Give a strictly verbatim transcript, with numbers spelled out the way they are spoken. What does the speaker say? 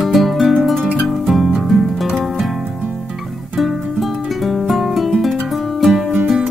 (no speech)